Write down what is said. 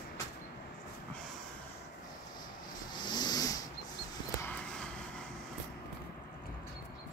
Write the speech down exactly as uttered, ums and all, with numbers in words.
(no speech)